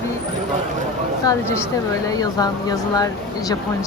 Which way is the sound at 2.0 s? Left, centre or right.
Centre.